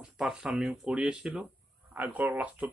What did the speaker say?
পাতলামিও কৰি আছিলোঁ। আগৰ ক্লাছটোত।